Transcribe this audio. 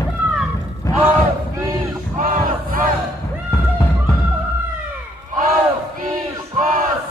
Auf die Straße! Auf die Straße!